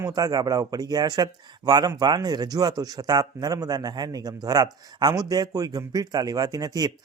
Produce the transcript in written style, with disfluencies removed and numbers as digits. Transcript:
મોટા ગાબડાઓ પડી ગયા છે. વારંવારની રજૂઆતો છતાં નર્મદા નહેર નિગમ દ્વારા આ મુદ્દે કોઈ ગંભીરતા લેવાતી નથી.